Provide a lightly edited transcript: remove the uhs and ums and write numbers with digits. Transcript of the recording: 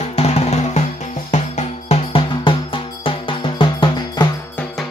(no speech)